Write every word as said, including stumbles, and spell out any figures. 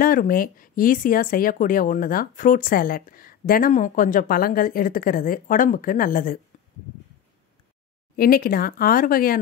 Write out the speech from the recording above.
எல்லாருமே ஈஸியாக செய்யக்கூடிய ஒன்று தான் ஃப்ரூட் சாலட். தினமும் கொஞ்சம் பழங்கள் எடுத்துக்கிறது உடம்புக்கு நல்லது. இன்றைக்கி நான் ஆறு வகையான